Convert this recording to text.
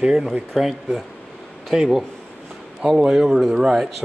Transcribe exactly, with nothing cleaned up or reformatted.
Here, and we crank the table all the way over to the right. So.